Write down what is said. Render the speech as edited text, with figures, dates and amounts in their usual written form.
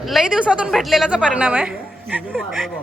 लई दिवसातून भेटलेलाचा परिणाम आहे.